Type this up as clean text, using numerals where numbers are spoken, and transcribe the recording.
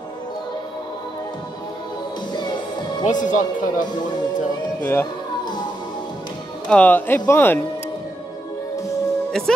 Once it's all cut up, you won't even tell. Yeah. Hey, Bun. Is that